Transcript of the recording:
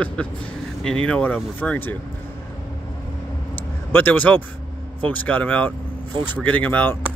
And you know what I'm referring to. But there was hope. Folks got him out. Folks were getting him out.